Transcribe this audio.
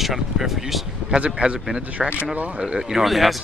Trying to prepare for Houston. Has it been a distraction at all? You know, I mean, It really hasn't.